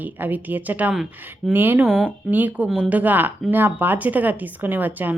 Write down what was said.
అవి తీర్చటం నేను నీకు ముందుగా నా బాధ్యతగా తీసుకుని వచ్చాను.